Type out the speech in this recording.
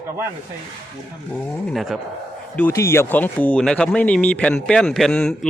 ก็ว่างใส่ปูนทำ โอ้ยนะครับ ดูที่เหยียบของปู่นะครับ ไม่ได้มีแผ่นแป้นแผ่น